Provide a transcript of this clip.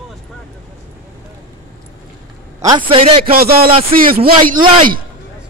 I say that because all I see is white light.